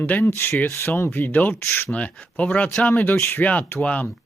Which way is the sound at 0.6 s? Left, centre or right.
Left.